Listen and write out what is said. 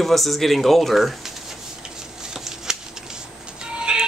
Of us is getting older.